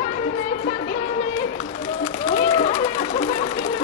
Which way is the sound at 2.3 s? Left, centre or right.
Left.